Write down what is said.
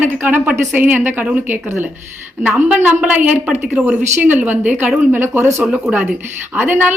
எனக்கு கடன்பட்டு செய்யணும் எந்த கடவுளும் கேட்கறதில்ல. நம்மளா ஏற்படுத்திக்கிற ஒரு விஷயங்கள் வந்து கடவுள் மேலே குறை சொல்லக்கூடாது. அதனால.